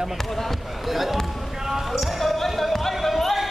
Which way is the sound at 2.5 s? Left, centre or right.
Centre.